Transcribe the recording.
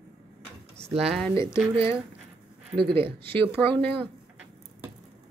Sliding it through there. Look at that. She a pro now.